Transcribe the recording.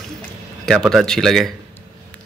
क्या पता अच्छी लगे।